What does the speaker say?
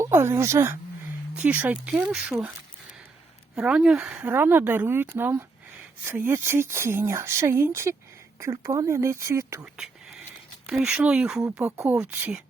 Але вже тішать тим, що рано, рано дарують нам своє цвітіння. Ще інші тюльпани не цвітуть. Прийшло їх в упаковці.